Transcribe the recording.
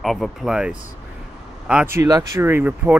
Of a place. Archie Luxury reporting.